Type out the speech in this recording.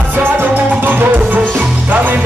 Só no mundo novo. Pra lembrar.